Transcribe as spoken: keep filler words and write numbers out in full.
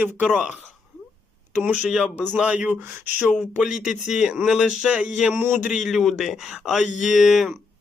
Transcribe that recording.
В крах. Тому що я б знаю, що в політиці не лише є мудрі люди, а й.